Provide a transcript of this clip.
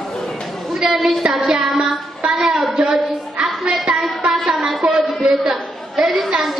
Good day, Mr. Chairman, panel of judges, Acme Times Pastor, my co-debater, ladies and